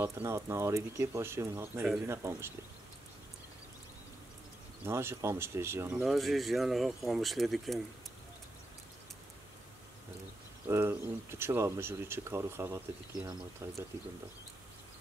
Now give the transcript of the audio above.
Hatina Arêvîkê paşê hûn hatine hêwirîne Qamişlê. Niha jî Qamişlê jiyana Niha jî jiyana xwe Qamişlê dikin. Hûn tu çi va mijûlî çi kar û xebatê dikî hema taybetî gunda?